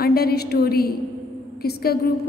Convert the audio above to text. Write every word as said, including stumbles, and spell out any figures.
Under story किसका group?